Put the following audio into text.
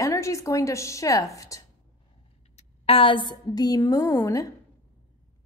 Energy is going to shift as the moon